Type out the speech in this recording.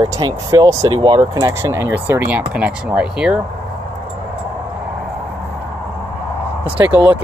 Tank fill, city water connection, and your 30 amp connection right here. Let's take a look